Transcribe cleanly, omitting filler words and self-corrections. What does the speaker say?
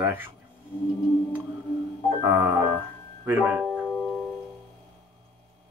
Actually. Wait a minute.